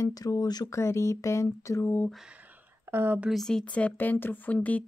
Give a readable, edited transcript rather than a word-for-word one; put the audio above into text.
Pentru jucării, pentru bluzițe, pentru fundițe.